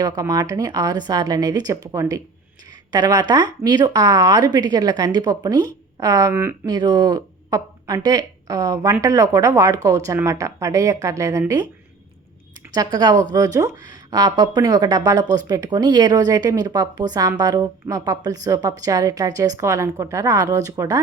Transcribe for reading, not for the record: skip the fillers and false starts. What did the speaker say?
ఒక మాటని 6 సార్లు అనేది చెప్పుకోండి. తర్వాత మీరు ఆ 6 పిడికెళ్ళ కందిపప్పుని మీరు పప్పు అంటే వంటల్లో కూడా వాడుకోవచ్చు అనమాట. పడేయక్కర్లేదండి. చక్కగా ఒకరోజు ఆ పప్పుని ఒక డబ్బాలో పోసి పెట్టుకొని ఏ రోజైతే మీరు పప్పు, సాంబారు, పప్పుచారు ఇట్లా చేసుకోవాలనుకుంటారో ఆ రోజు కూడా.